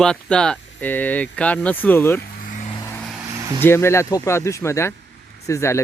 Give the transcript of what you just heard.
Şubat'ta kar nasıl olur? Cemreler toprağa düşmeden sizlerle.